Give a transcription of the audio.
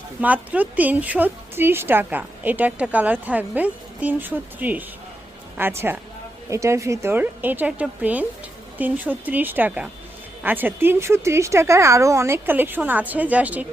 মাত্র 330 টাকা। এটা একটা কালার থাকবে, 330। আচ্ছা, এটার ভিতর এটা একটা প্রিন্ট, 330 টাকা। আচ্ছা, 330 টাকার আরও অনেক কালেকশন আছে, জাস্ট।